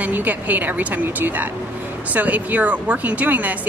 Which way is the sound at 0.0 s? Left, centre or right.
Right.